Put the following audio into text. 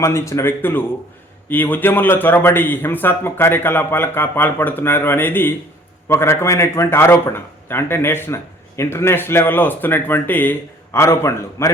సంబంధించిన వ్యక్తులు ఈ ఉద్యమంలో చొరబడి ఈ హింసాత్మక కార్యకలాపాలకు పాల్పడుతున్నారు అనేది ఒక రకమైనటువంటి ఆరోపణ. అంటే ఇంటర్నేషనల్ లెవెల్లో వస్తున్నటువంటి ఆరోపణలు. మరి.